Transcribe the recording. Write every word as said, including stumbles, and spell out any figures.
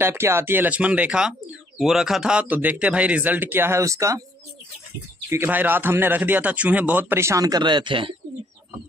Type की आती है लक्ष्मण रेखा, वो रखा था। तो देखते भाई रिजल्ट क्या है उसका, क्योंकि भाई रात हमने रख दिया था, चूहे बहुत परेशान कर रहे थे।